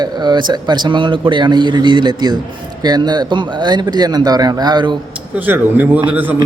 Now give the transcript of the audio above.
പരിശ്രമങ്ങളിൽ കൂടെയാണ് ഈ ഒരു രീതിയിലെത്തിയത്. എന്ന് ഇപ്പം അതിനെപ്പറ്റി ചേട്ടൻ എന്താ പറയാനുള്ളത്? ആ ഒരു തീർച്ചയായിട്ടും ഉണ്ണി മുകുന്ദനെ സംബന്ധിച്ച്.